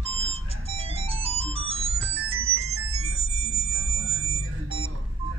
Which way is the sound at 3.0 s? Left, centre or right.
Right.